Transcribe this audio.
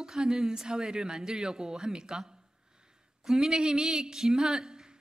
하는 사회를 만들려고 합니까? 국민의힘이